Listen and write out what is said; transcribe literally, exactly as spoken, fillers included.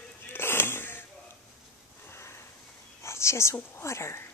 That's just water.